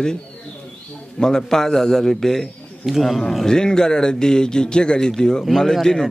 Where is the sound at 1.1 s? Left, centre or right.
Centre.